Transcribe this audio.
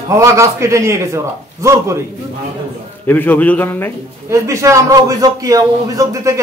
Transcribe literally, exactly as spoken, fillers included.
হওয়া গাছ কেটে নিয়ে গেছে ওরা জোর করে। এ বিষয়ে অভিযোগ জানান নাই? এ বিষয়ে আমরা অভিযোগ কি অভিযোগ দিতে।